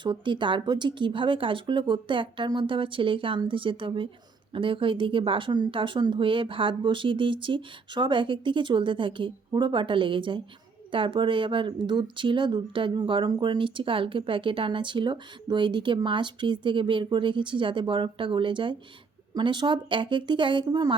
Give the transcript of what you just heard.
সত্যি তারপর যে কীভাবে কাজগুলো করতে, একটার মধ্যে আবার ছেলেকে আনতে যেতে হবে। দেখো এইদিকে বাসন টাসন ধুয়ে ভাত বসিয়ে দিচ্ছি, সব এক এক দিকে চলতে থাকে, হুড়োপাটা লেগে যায়। তারপরে আবার দুধ ছিল, দুধটা গরম করে নিচ্ছি, কালকে প্যাকেট আনা ছিল। তো এইদিকে মাছ ফ্রিজ থেকে বের করে রেখেছি যাতে বরফটা গলে যায়। মানে সব এক এক দিকে এক এক।